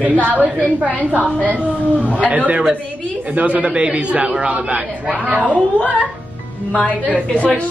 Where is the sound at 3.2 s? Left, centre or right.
Right.